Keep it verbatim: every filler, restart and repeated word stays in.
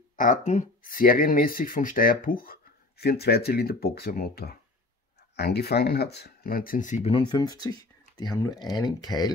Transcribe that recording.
Arten serienmäßig vom Steyr Puch für einen Zweizylinder-Boxermotor. Angefangen hat's neunzehnhundertsiebenundfünfzig, die haben nur einen Keil.